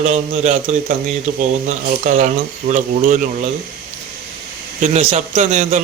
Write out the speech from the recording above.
ഇവിടെ വന്ന് രാത്രി തങ്ങിയിട്ട് പോകുന്ന ആൾക്കാരാണ് ഇവിടെ കൂടുതലും ഉള്ളത്. പിന്നെ ശബ്ദ നിയന്ത്രണം.